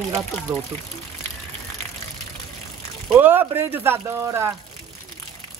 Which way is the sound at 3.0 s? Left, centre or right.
Centre.